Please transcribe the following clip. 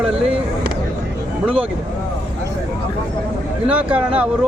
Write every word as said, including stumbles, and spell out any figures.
ಮುಳುಗೋಗಿದೆ. ವಿನಾಕಾರಣ ಅವರು.